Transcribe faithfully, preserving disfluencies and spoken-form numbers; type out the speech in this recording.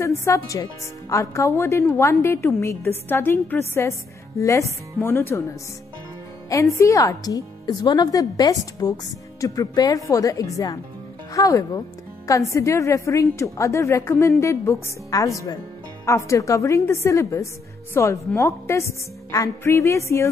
And subjects are covered in one day to make the studying process less monotonous. N C E R T is one of the best books to prepare for the exam. However, consider referring to other recommended books as well. After covering the syllabus, solve mock tests and previous year's